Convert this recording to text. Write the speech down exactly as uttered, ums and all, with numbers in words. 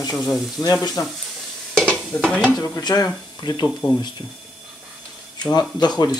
Начал жариться. Но я обычно в этот момент выключаю плиту полностью. Что она доходит.